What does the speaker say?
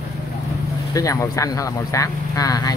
Cái nhà màu xanh hay là màu xám? Hai.